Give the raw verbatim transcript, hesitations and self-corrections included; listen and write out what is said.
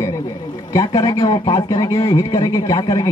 क्या करेंगे वो, पास करेंगे, हिट करेंगे, क्या करेंगे?